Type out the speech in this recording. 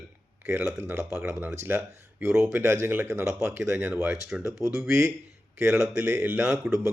കേരളത്തിൽ നടപ്പാക്കണമെന്നാണ്. ചില യൂറോപ്യൻ രാജ്യങ്ങളിലൊക്കെ നടപ്പാക്കിയതായി ഞാൻ വായിച്ചിട്ടുണ്ട്. പൊതുവേ കേരളത്തിലെ എല്ലാ കുടുംബ.